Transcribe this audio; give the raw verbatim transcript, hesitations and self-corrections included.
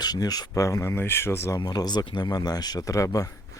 Ніж впевнений, що заморозок не мине, що треба.